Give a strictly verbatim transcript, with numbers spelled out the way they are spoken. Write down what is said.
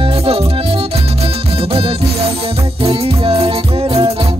Tú me decías que me quería y que era lo